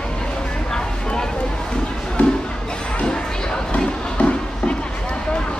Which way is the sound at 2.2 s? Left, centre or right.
Left.